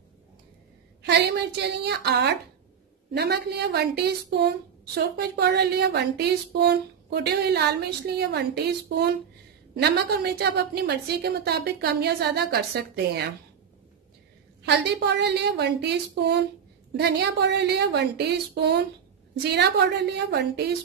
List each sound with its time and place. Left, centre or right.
1.6 s a woman's voice: right
14.7 s a woman's voice: right